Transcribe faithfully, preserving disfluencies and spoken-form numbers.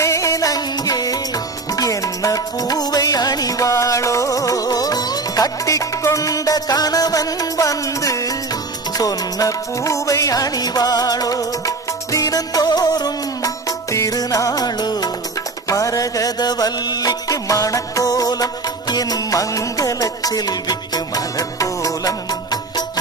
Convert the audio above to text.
அங்கே என்ன பூவை அணிவாளோ? கட்டிக்கொண்ட கணவன் வந்து சொன்ன பூவை அணிவாளோ? தினந்தோறும் திருநாளோ மரகத வல்லிக்கு மணக்கோலம், என் மங்கள செல்விக்கு மலர்கோலம்.